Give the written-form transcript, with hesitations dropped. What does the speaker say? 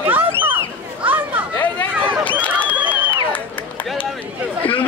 Alma! Alma!